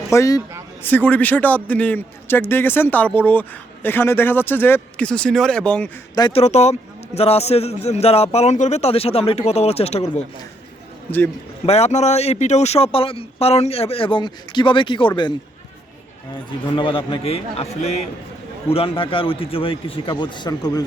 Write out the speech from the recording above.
ওই সিকিউরিটি বিষয়টা তিনি চেক দিয়ে গেছেন। তারপরও এখানে দেখা যাচ্ছে যে কিছু সিনিয়র এবং দায়িত্বরত যারা আছে, যারা পালন করবে, তাদের সাথে আমরা একটু কথা বলার চেষ্টা করব। জি ভাই, আপনারা এই পিঠা উৎসব পালন এবং কিভাবে কি করবেন? হ্যাঁ জি, ধন্যবাদ আপনাকে। আসলে পুরান ঢাকার ঐতিহ্যবাহী একটি শিক্ষা প্রতিষ্ঠান কবি।